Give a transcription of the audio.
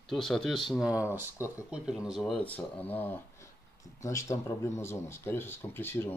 То, соответственно, складка Копера называется, она, значит, там проблемная зона, скорее всего, скомпрессирована.